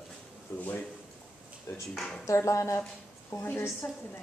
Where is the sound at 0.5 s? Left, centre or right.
Left.